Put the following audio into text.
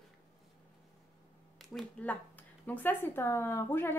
Oui, là. Donc ça, c'est un rouge à lèvres.